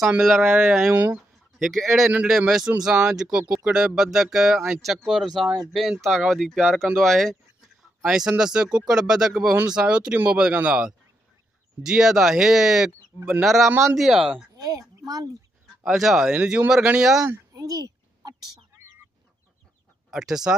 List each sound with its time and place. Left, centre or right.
0.4 s speech: centre
0.8 s speech: right
1.6 s speech: centre
2.0 s speech: centre
8.0 s speech: centre
11.8 s speech: centre
14.6 s speech: right
15.8 s speech: centre
17.6 s a sound: right
20.1 s speech: centre